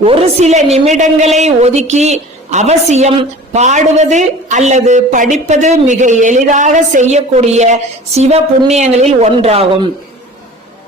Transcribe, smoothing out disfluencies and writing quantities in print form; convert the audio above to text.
ஒரு சில நிமிடங்களை ஒதுக்கி அவசியம் பாடுவது அல்லது படிப்பது மிக எளிதாக செய்யக்கூடிய சிவ புண்ணியங்களில் ஒன்றாகும்.